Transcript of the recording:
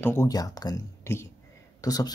को ज्ञात करनी है, ठीक है। तो सबसे